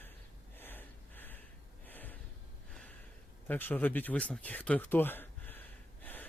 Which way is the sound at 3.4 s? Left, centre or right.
Centre.